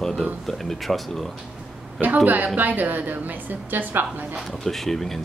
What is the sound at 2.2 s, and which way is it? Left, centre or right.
A woman's voice, right.